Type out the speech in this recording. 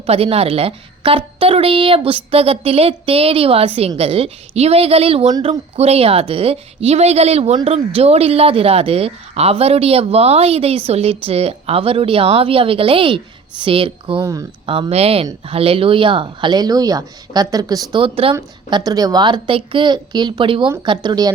16 கர்த்தருடைய புஸ்தகத்திலே தேடி வாசியுங்கள், இவைகளில் ஒன்றும் குறையாது, இவைகளில் ஒன்றும் ஜோடில்லாதிராது. அவருடைய வாய் இதை சொல்லிற்று, அவருடைய ஆவி அவைகளை சேர்க்கும். ஆமென். ஹல்லேலூயா, ஹல்லேலூயா. கர்த்தருக்கு ஸ்தோத்திரம். கர்த்தருடைய வார்த்தைக்கு கீழ்ப்படிவோம். கர்த்தருடைய